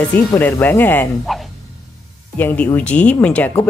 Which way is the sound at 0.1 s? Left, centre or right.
Centre.